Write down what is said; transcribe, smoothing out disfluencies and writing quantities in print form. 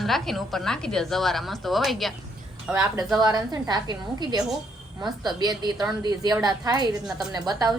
રાખીને ઉપર નાખી દે. જવારા મસ્ત વવાઈ ગયા. હવે આપણે જવારાને છે ને ઢાંકીને મૂકી દેવું. મસ્ત 2 દી 3 દી જેવડા થાય એ રીતના તમને બતાવશું.